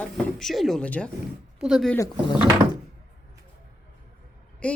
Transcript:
Şöyle olacak. Bu da böyle olacak.